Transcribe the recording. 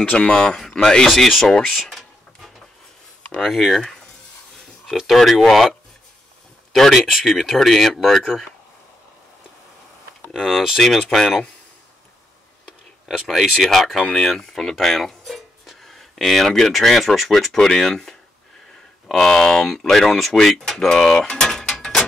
Into my AC source right here. It's a 30 watt, 30 amp breaker. Siemens panel. That's my AC hot coming in from the panel. And I'm getting a transfer switch put in later on this week. The